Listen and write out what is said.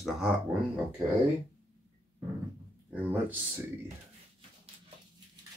The hot one, okay. And let's see.